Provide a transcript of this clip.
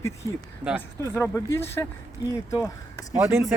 Підхід. Да. Ось хто зробить більше, і то скільки Один буде?